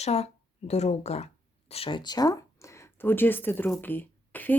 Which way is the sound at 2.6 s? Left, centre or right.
Left.